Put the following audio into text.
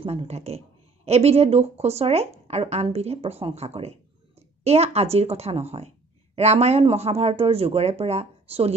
মানুহ থাকে। এবিধে দোষ খোচৰে আৰু আনবিধে প্ৰশংসা কৰে। এয়া আজিৰ কথা নহয়, ৰামায়ণ মহাভাৰতৰ যুগৰে পৰা চলি।